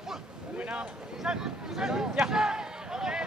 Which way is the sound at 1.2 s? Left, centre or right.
Right.